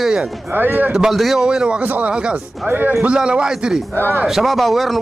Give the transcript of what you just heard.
Dabaaldegyo waaweyna waa ka socdaan halkaas. Puntlandna waxay tidhi Shabaab baa weerar.